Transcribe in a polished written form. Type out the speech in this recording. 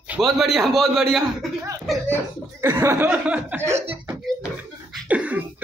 बहुत बढ़िया, बहुत बढ़िया।